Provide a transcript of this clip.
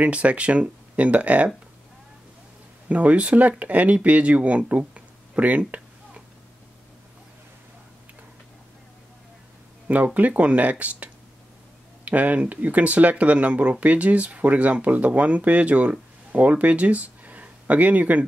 Print section in the app. Now you select any page you want to print. Now click on next, and you can select the number of pages, for example the one page or all pages. Again you can